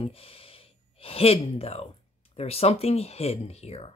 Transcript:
Hidden, though. There's something hidden here.